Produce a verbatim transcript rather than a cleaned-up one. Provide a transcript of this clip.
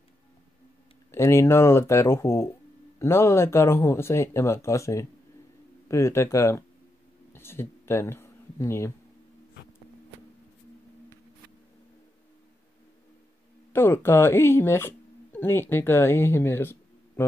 Eli Nallekarhu, Nallekarhu seitsemän kahdeksan. Pyytäkää sitten, niin. Tulkaa ihmeessä, liittykää ihmeessä.